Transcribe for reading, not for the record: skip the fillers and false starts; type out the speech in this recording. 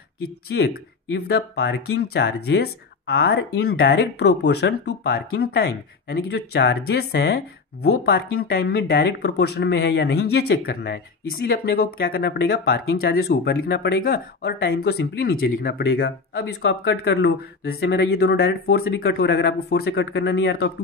कि check if the parking charges are in direct proportion to parking time, यानी कि जो चार्जेस हैं वो पार्किंग टाइम में डायरेक्ट प्रोपोर्शन में है या नहीं, ये चेक करना है। इसीलिए अपने को क्या करना पड़ेगा, पार्किंग चार्जेस ऊपर लिखना पड़ेगा और टाइम को सिंपली नीचे लिखना पड़ेगा। अब इसको आप कट कर लो, तो जैसे मेरा ये दोनों डायरेक्ट 4 से भी कट हो रहा है, अगर आपको 4 से कट करना नहीं आ रहा तो आप 2।